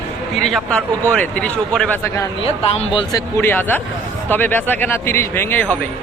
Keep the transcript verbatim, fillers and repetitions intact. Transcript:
তিরিশ আপনার উপরে, তিরিশ উপরে বেচা কেনা নিয়ে দাম বলছে কুড়ি হাজার, তবে বেচা কেনা তিরিশ ভেঙেই হবে।